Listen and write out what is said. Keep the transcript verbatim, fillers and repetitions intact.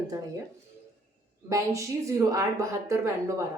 नाही आहे. ब्याऐंशी झिरो आठ बहात्तर ब्याण्णव बारा.